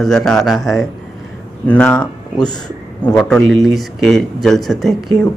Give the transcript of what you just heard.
नज़र आ रहा है, ना उस वाटर लिलीज के जल सतह के।